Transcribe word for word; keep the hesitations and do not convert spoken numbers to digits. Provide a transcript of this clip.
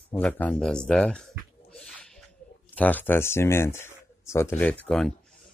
Ulakandozda taxta, sement sotilayotgan.